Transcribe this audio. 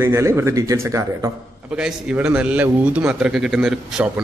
കഴിഞ്ഞാൽ ഇവിടുത്തെ ഡീറ്റെയിൽസ് ഒക്കെ അറിയാം കേട്ടോ. അപ്പോൾ ഗൈസ്, ഇവിടെ നല്ല ഊത് മാത്രമൊക്കെ കിട്ടുന്ന ഒരു ഷോപ്പുണ്ട്.